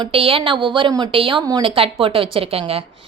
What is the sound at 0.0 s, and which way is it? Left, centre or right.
A woman's voice, right.